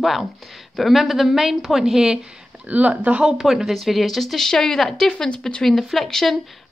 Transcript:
Well. But remember, the main point here, the whole point of this video is just to show you that difference between the flexion